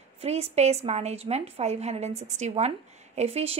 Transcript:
Free space management 561, efficient.